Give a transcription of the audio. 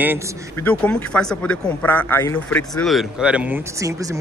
Bidu, como que faz pra poder comprar aí no Freitas Leiloeiro? Galera, é muito simples e